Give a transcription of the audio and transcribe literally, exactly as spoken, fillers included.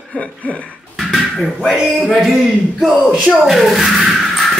Are you ready? Ready. Go show.